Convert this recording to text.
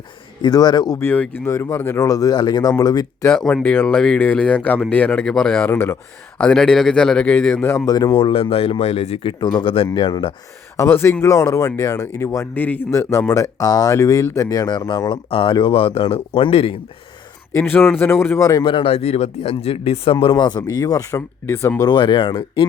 ഇതുവരെ ഉപയോഗിക്കുന്നവരും പറഞ്ഞിട്ടുള്ളത്, അല്ലെങ്കിൽ നമ്മൾ വിറ്റ വണ്ടികളുടെ വീഡിയോയിൽ ഞാൻ കമൻറ്റ് ചെയ്യാനിടയ്ക്ക് പറയാറുണ്ടല്ലോ, അതിന്റെ ഇടയിലൊക്കെ ചിലരൊക്കെ എഴുതിയത് 50-ന് മുകളിൽ എന്തായാലും മൈലേജ് കിട്ടുമെന്നൊക്കെ തന്നെയാണ് കേട്ടോ. അപ്പോൾ സിംഗിൾ ഓണർ വണ്ടിയാണ്. ഇനി വണ്ടി ഇരിക്കുന്നത് നമ്മുടെ ആലുവയിൽ തന്നെയാണ്, എറണാകുളം ആലുവ ഭാഗത്താണ് വണ്ടി ഇരിക്കുന്നത്. ഇൻഷുറൻസിനെ കുറിച്ച് പറയുമ്പോൾ 2025 ഡിസംബർ മാസം, ഈ വർഷം ഡിസംബർ വരെയാണ്.